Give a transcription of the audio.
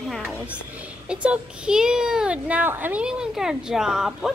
House. It's so cute. Now, I maybe want to get a job. What?